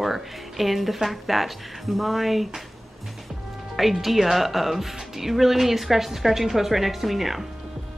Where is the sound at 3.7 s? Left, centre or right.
Centre.